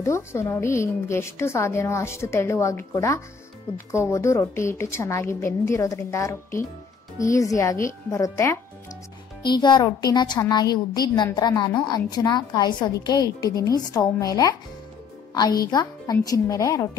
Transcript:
So ನೋಡಿ, ನಿಮ್ಗೆ ಎಷ್ಟು ಸಾಧ್ಯನೋ ಅಷ್ಟು ತೆಳುವಾಗಿ ಕೂಡ ಉದ್ಕೋಬೋದು. ರೊಟ್ಟಿ ಹಿಟ್ಟು ಚೆನ್ನಾಗಿ ಬೆಂದಿರೋದ್ರಿಂದ ರೊಟ್ಟಿ ಈಸಿಯಾಗಿ ಬರುತ್ತೆ. ಈಗ ರೊಟ್ಟಿನ ಚೆನ್ನಾಗಿ ಉದ್ದಿದ ನಂತರ ನಾನು ಹಂಚನ್ನ ಕಾಯಿಸೋದಿಕ್ಕೆ ಇಟ್ಟಿದ್ದೀನಿ ಸ್ಟವ್ ಮೇಲೆ. ಈಗ ಹಂಚಿನ ಮೇಲೆ ರೊಟ್ಟಿ.